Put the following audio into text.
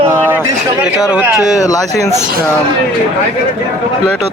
এটার হচ্ছে licence plate.